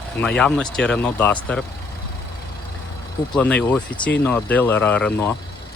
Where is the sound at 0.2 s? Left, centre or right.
Centre.